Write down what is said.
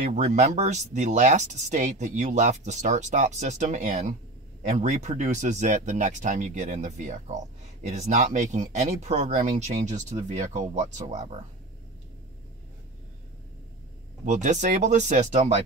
It remembers the last state that you left the start-stop system in and reproduces it the next time you get in the vehicle. It is not making any programming changes to the vehicle whatsoever. We'll disable the system by